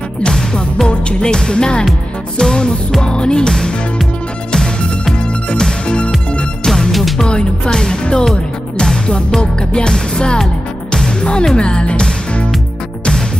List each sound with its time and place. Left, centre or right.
0.2 s music: centre
6.9 s music: centre
7.2 s speech: centre
8.7 s music: centre